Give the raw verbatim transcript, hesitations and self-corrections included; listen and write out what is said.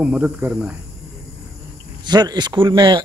मदद करना है। सर, स्कूल में।